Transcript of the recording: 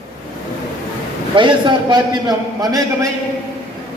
YSR party మమేకమై.